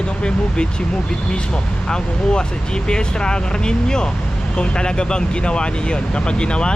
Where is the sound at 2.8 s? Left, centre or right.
Left.